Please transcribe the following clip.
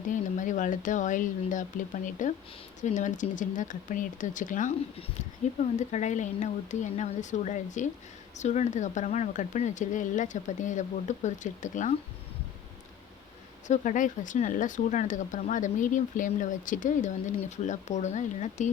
இந்த மாதிரி வளர்த்து ஆயில் வந்து அப்ளை பண்ணிவிட்டு, ஸோ இந்த மாதிரி சின்ன சின்னதாக கட் பண்ணி எடுத்து வச்சுக்கலாம். இப்போ வந்து கடாயில் எண்ணெய் ஊற்றி எண்ணெய் வந்து சூடாகிடுச்சு. சூடானதுக்கு அப்புறமா நம்ம கட் பண்ணி வச்சுருக்க எல்லா சப்பாத்தியும் இதில் போட்டு பொரிச்சு எடுத்துக்கலாம். ஸோ கடாய் ஃபஸ்ட்டு நல்லா சூடானதுக்கப்புறமா அதை மீடியம் ஃப்ளேமில் வச்சுட்டு இதை வந்து நீங்கள் ஃபுல்லாக போடுங்க. இல்லைன்னா.